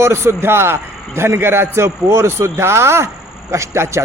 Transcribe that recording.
सुद्धा, धनगराचं पोर सुद्धा कष्टाच्या.